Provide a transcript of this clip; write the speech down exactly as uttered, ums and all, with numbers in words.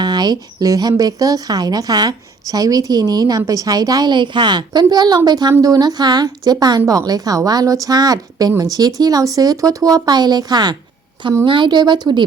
าย หรือแฮมเบอร์เกอร์ขายนะคะ ใช้วิธีนี้นำไปใช้ได้เลยค่ะ เพื่อนๆลองไปทำดูนะคะ เจ๊ปานบอกเลยค่ะว่ารสชาติเป็นเหมือนชีสที่เราซื้อทั่ว ๆ ไปเลยค่ะทำง่ายด้วยวัตถุดิบ